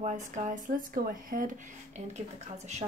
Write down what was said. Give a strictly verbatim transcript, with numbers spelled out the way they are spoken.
Otherwise, guys, let's go ahead and give the cards a shuffle.